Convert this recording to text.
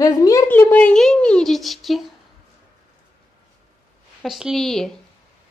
Размер для моей Миречки. Пошли.